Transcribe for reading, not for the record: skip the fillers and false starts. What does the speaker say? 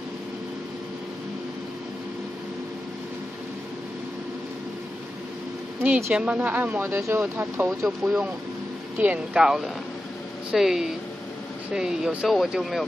你以前帮他按摩的时候，他头就不用垫高了，所以有时候我就没有。